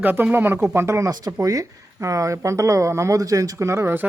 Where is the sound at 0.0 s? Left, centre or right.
Right.